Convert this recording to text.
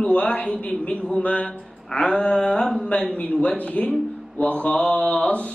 Wahidin minhuma 'amman min wajhin wa.